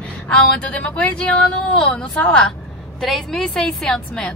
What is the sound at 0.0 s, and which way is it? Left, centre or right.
Speech, centre.